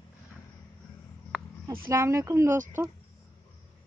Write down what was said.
अस्सलाम वालेकुम दोस्तों।